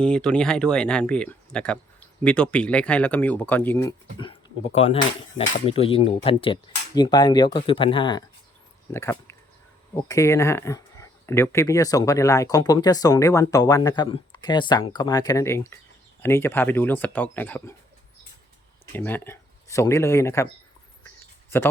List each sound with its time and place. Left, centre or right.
0.0 s speech: centre
18.9 s speech: centre